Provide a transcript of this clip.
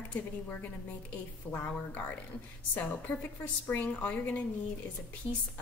Activity, we're going to make a flower garden. So perfect for spring. All you're going to need is a piece